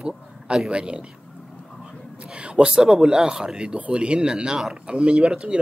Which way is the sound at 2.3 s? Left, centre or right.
Right.